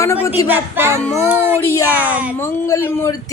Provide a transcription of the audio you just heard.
Ganapati Bappa Moriya, Mangal Murti.